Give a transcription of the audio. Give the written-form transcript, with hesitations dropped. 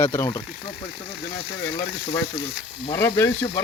ಹೇಳ್ತಾರೆ ನೋಡ್ರಿ. ವಿಶ್ವ ಪರಿಸರ ದಿನಾಚರಣೆ ಎಲ್ಲರಿಗೂ ಶುಭಾಶಯಗಳು. ಮರ ಬೆಳೆಸಿ.